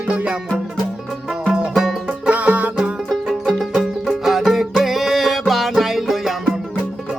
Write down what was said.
এমন রংমহল খানা? আরে কে বানাইলো এমন?